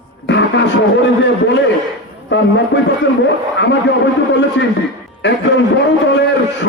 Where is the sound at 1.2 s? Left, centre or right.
Left.